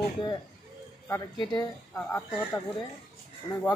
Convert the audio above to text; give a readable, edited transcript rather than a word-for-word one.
বউকে কেটে আত্মহত্যা করে। অনেক।